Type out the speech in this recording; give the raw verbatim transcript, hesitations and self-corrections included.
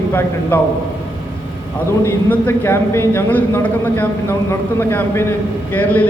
Impact ഉണ്ടാവും. അതുകൊണ്ട് ഇന്നത്തെ ക്യാമ്പയിൻ, ഞങ്ങൾ നടക്കുന്ന ക്യാമ്പയിൻ, നടത്തുന്ന ക്യാമ്പയിന് കേരളയിൽ.